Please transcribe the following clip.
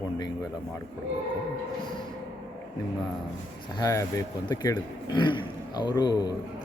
ಕಾಂಪೌಂಡಿಂಗು ಎಲ್ಲ ಮಾಡಿಕೊಡ್ಬೇಕು, ನಿಮ್ಮ ಸಹಾಯ ಬೇಕು ಅಂತ ಕೇಳಿದ್ವಿ. ಅವರು.